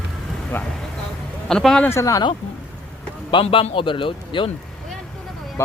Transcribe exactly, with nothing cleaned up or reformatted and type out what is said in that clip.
Ano pangalan sa ano? Bam Bam Overload. Yun.